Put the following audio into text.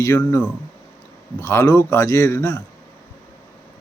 জন্য ভালো কাজের না।